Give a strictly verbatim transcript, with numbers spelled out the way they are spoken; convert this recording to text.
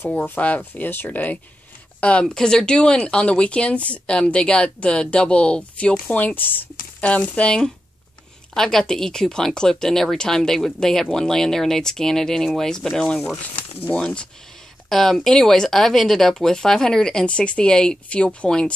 Four or five yesterday. Um, because they're doing on the weekends, um, they got the double fuel points um, thing. I've got the e-coupon clipped, and every time they would, they had one laying there and they'd scan it anyways, but it only works once. Um, anyways, I've ended up with five hundred sixty-eight fuel points.